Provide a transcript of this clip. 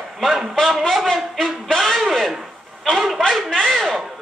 My mother is dying right now.